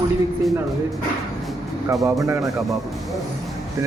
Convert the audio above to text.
പൊടി mix ചെയ്യുന്നതാണത്. Kebab ഉണ്ടാക്കണ kebab. പിന്നെ.